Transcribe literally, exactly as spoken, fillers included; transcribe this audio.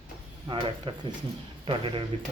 আর একটা টয়লেটের ভিতর।